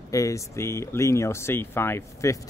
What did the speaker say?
Is the Linio C550.